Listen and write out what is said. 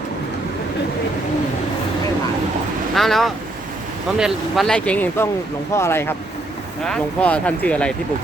เอาแล้ว สมเด็จวัดไร่ขิงต้องหลวงพ่ออะไรครับ หลวงพ่อท่านชื่ออะไรที่ปลุก